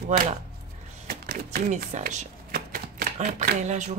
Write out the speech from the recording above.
Voilà, petit message. Après la journée.